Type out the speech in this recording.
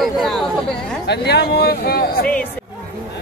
Andiamo. Sì.